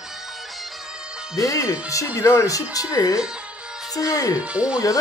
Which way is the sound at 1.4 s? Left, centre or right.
Left.